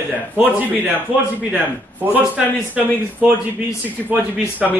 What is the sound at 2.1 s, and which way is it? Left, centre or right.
Speech, centre.